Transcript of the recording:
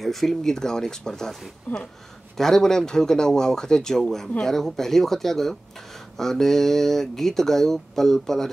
Film ગીત ગાવાની એક સ્પર્ધા થઈ. ત્યારે મને એમ થયું કે ના, હું આ વખતે જ જવું એમ. ત્યારે હું પહેલી વખત ત્યાં ગયો અને ગીત ગાયું પલ પલ.